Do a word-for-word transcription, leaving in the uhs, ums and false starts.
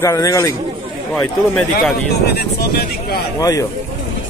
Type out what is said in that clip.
Né, galera? Olha aí, tudo medicadinho. Só medicado. Olha aí, ó.